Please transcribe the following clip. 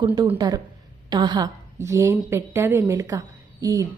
ఉంటారు. ఆహా, ఏం పెట్టావే మెలిక, ఈ.